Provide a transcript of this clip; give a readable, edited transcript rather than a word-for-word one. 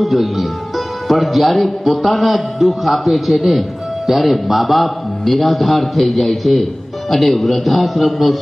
જોઈએ, પણ જ્યારે પોતાના જ દુઃખ આપે છે ને ત્યારે મા બાપ નિરાધાર થઈ જાય છે અને વૃદ્ધાશ્રમનો.